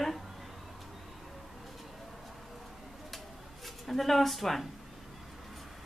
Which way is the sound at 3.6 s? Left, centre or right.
Centre.